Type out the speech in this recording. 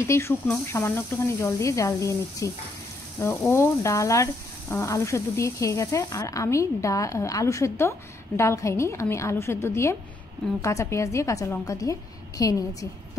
এতেই শুকনো, সামান্য একটুখানি জল দিয়ে জাল দিয়ে নিচ্ছি। ও ডাল আর আলু সেদ্ধ দিয়ে খেয়ে গেছে, আর আমি আলু সেদ্ধ ডাল খাইনি, আমি আলু সেদ্ধ দিয়ে কাঁচা পেঁয়াজ দিয়ে কাঁচা লঙ্কা দিয়ে খেয়ে নিয়েছি।